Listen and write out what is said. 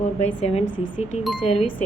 4/7 CCTV service.